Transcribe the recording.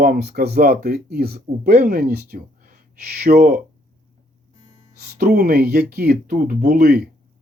Вам сказати із упевненістю, що струни, які тут були.